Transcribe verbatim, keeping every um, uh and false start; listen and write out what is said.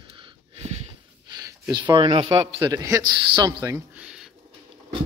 Is far enough up that it hits something.